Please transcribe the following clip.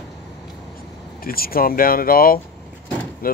Did she calm down at all? A